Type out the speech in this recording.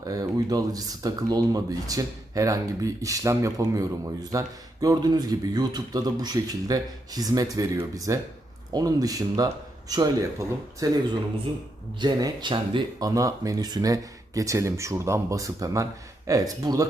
Uydu alıcısı takılı olmadığı için herhangi bir işlem yapamıyorum o yüzden. Gördüğünüz gibi YouTube'da da bu şekilde hizmet veriyor bize. Onun dışında şöyle yapalım. Televizyonumuzun gene kendi ana menüsüne geçelim şuradan basıp hemen. Evet, burada.